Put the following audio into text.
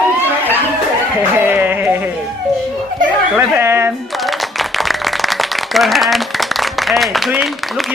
Hey, hey, hey. Clap hand. Clap hand. Hey, twin, look.